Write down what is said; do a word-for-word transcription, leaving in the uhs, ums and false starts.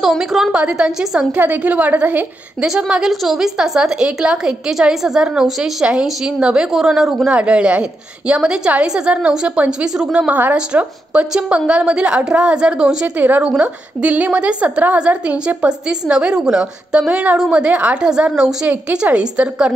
Omicron बाधितांची संख्या देखील वाढत आहे. देशात मागील चोवीस तासात एक लाख एक्केचाळीस हजार नऊशे शहाऐंशी नवे कोरोना रुग्ण आढळले आहेत. यामध्ये चाळीस हजार नऊशे पंचवीस रुग्ण महाराष्ट्र, पश्चिम बंगालमधील अठरा हजार दोनशे तेरा रुग्ण, दिल्लीमध्ये सतरा हजार तीनशे पस्तीस नवे रुग्ण, तमिळनाडूमध्ये आठ हजार नऊशे एक्केचाळीस तर कर्नाटक.